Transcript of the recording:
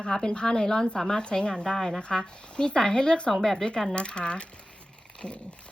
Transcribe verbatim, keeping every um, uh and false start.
นะคะ เป็นผ้าไนล่อนสามารถใช้งานได้นะคะ มีสายให้เลือก สอง แบบด้วยกันนะคะ